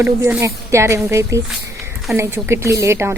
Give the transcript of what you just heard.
ડૂબ્યો ને ત્યારે હું ગઈ હતી અને જો કેટલી લેટ.